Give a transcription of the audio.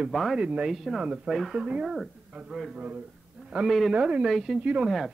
Divided nation on the face of the earth. That's right, brother. I mean, in other nations, you don't have